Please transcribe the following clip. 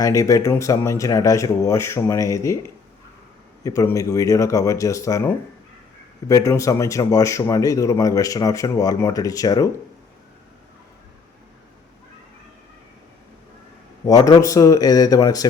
And ఈ బెడ్రూమ్కి సంబంధించిన అటాచ్డ్ వాష్రూమ్ అనేది ఇప్పుడు మీకు వీడియోలో కవర్ చేస్తాను. ఈ బెడ్రూమ్కి సంబంధించిన వాష్రూమ్ అండి. ఇది కూడా మనకు western option wall mounted ఇచ్చారు. వార్డ్రోబ్స్ ఏదైతే మనకి